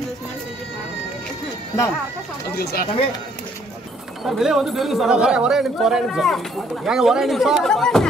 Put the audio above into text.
இந்தாங்க. தம்பி. சார், வெளியே வந்து இருங்க சார். ஒரே நிமிஷம், ஒரே நிமிஷம். ஏங்க, ஒரே நிமிஷம்.